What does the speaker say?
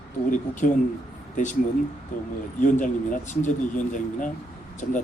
또 우리 국회의원 되신 분, 또 뭐 위원장님이나 심재돈 위원장님이나 전부 다.